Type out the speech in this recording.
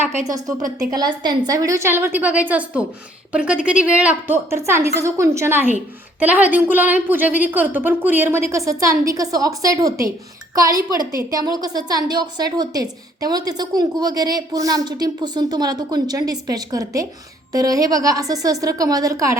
टाकायचा असतो, प्रत्येकाला त्यांचा व्हिडिओ चॅनलवरती बघायचा असतो, पण कधी कधी वेळ लागतो. तर चांदीचा जो कुंचन आहे त्याला हळदी कुंकू लावून आम्ही पूजाविधी करतो, पण कुरिअरमध्ये कसं चांदी कसं ऑक्साईड होते, काळी पडते, त्यामुळं कसं चांदी ऑक्साईड होतेच, त्यामुळे त्याचं कुंकू वगैरे पूर्ण आमची टीम पुसून तुम्हाला तो कुंचन डिस्पॅच करते. तर हे बघा, असं सहस्त्र कमळदल काढा.